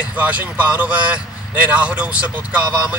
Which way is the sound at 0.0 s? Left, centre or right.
Centre.